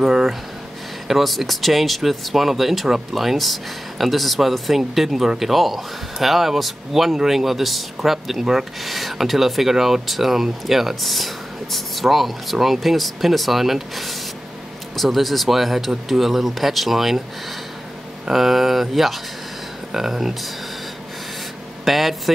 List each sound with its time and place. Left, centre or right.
0.0 s speech: centre
1.0 s a man's voice: centre
18.2 s a man's voice: centre
21.8 s a sound: centre